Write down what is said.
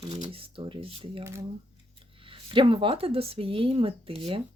Історії з дияволом. Прямувати до своєї мети.